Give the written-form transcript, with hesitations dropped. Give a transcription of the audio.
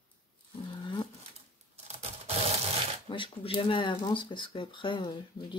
Voilà. Moi, je coupe jamais à l'avance parce qu'après, je me dis.